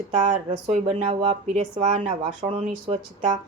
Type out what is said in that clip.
રસોઈ બનાવવા, પીરસવાના વાસણોની સ્વચ્છતા.